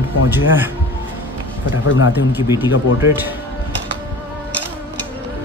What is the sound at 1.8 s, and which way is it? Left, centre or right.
Speech, left.